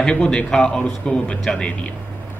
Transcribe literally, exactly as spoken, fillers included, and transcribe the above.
को देखा और उसको वो बच्चा दे दिया।